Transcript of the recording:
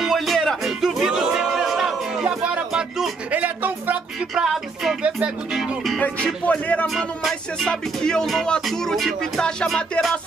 Olheira, duvido ser enfrentar. E agora pra tu, ele é tão fraco que pra absorver pega o Dudu. É tipo olheira, mano, mas cê sabe que eu não aturo. Tipo Itachi, Amaterasu.